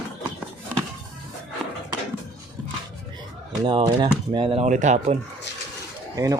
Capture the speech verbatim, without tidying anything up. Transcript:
Yan na, okay na. Maya na lang ulit hapon. Ayun.